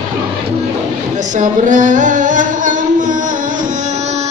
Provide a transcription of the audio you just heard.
Sabrah.